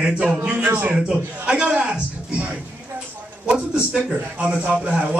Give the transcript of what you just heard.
It's old. You're saying it's old. I gotta ask, what's with the sticker on the top of the hat?